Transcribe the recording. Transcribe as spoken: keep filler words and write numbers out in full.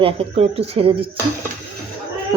এক এক করে একটু ছেড়ে দিচ্ছি।